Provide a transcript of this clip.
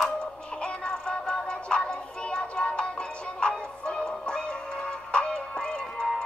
Enough of all the jealousy, I drown the bitch in Hennessy.